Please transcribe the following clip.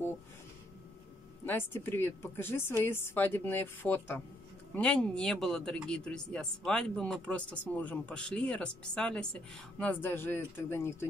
Настя, привет. Покажи свои свадебные фото. У меня не было, дорогие друзья, свадьбы. Мы просто с мужем пошли, расписались. У нас даже тогда никто